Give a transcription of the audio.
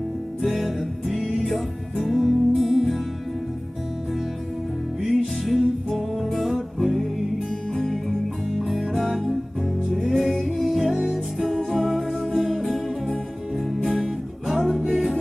Then I'd be a fool, wishing for a day that I could change the world. I would be.